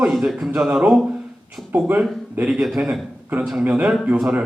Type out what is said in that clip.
이제 금잔화로 축복을 내리게 되는 그런 장면을 묘사를.